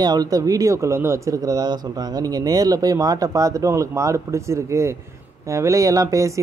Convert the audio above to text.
அவள்கிட்ட வீடியோக்கள் வந்து வச்சுருக்கிறதாக சொல்கிறாங்க. நீங்கள் நேரில் போய் மாட்டை பார்த்துட்டு உங்களுக்கு மாடு பிடிச்சிருக்கு, விலையெல்லாம் பேசி.